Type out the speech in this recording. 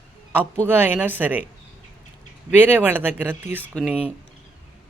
అప్పుగా అయినా సరే వేరే వాళ్ళ దగ్గర తీసుకుని.